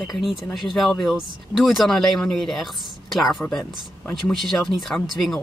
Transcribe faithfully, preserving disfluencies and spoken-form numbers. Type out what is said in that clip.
Lekker niet. En als je het wel wilt, doe het dan alleen wanneer je er echt klaar voor bent. Want je moet jezelf niet gaan dwingen.